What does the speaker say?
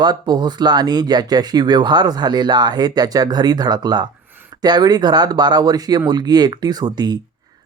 गावात पोहोचला आणि ज्याच्याशी व्यवहार झालेला आहे त्याच्या घरी धडकला. त्यावेळी घरात 12 वर्षीय मुलगी एकटीच होती.